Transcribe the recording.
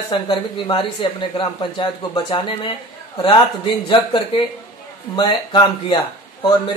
संक्रमित बीमारी से अपने ग्राम पंचायत को बचाने में रात दिन जग करके मैं काम किया और मेरे।